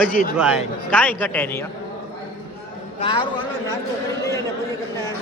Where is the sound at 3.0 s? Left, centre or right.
Centre.